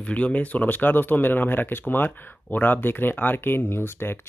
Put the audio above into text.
Video में। सो नमस्कार दोस्तों, मेरा नाम है राकेश कुमार और आप देख रहे हैं RK news take.